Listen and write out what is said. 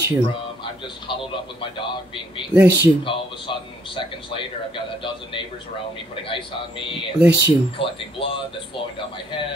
You. From I'm just huddled up with my dog being beaten. Bless you. All of a sudden, seconds later, I've got a dozen neighbors around me putting ice on me and Bless you. Collecting blood that's flowing down my head.